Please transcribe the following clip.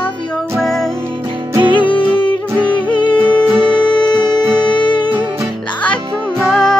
Your way in me, like a